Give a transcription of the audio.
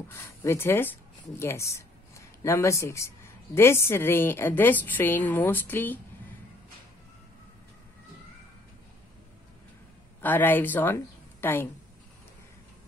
With his guests. Number 6. This train mostly arrives on time.